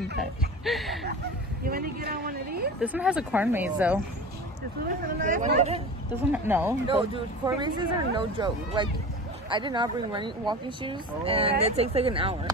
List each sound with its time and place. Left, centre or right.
0.2 s speech: centre
1.6 s speech: right
2.8 s speech: centre
5.0 s speech: centre
6.3 s speech: centre